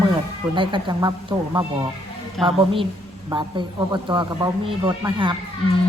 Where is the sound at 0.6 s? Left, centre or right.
Centre.